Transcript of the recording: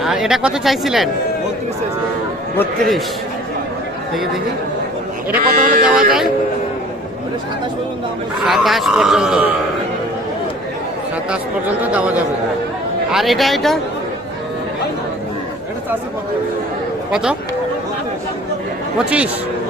আর এটা কত চাইছিলেন? 32। দেখি দেখি, এটা কত হলে দেওয়া যায়? 27 পর্যন্ত, 27 পর্যন্ত দেওয়া যাবে। আর এটা এটা কত? 25।